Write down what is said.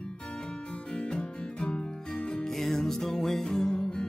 Against the wind.